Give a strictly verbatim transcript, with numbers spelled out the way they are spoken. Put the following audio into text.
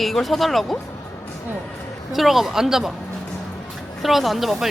이걸 사달라고? 어. 들어가 봐, 앉아봐. 들어가서 앉아봐, 빨리.